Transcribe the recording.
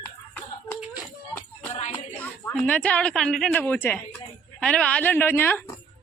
എന്നുവെച്ചാ അവള് കണ്ടിട്ടുണ്ട് പൂച്ചേ. അതിന് വാലുണ്ടോ? ഞാൻ?